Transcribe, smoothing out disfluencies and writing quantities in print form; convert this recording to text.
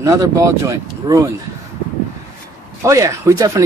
Another ball joint ruined. Oh yeah, we definitely